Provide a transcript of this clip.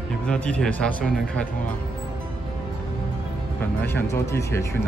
也不知道地铁啥时候能开通啊！本来想坐地铁去。